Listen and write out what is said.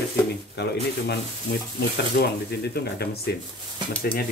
Di sini. Kalau ini cuma muter doang, di sini itu nggak ada mesin. Mesinnya di